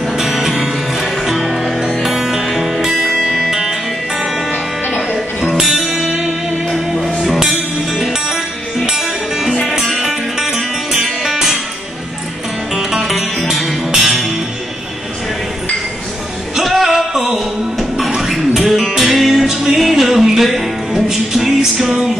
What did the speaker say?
Oh, little Angelina, baby, won't you please come